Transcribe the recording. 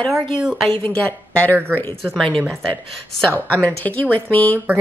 I'd argue I even get better grades with my new method. So I'm gonna take you with me. We're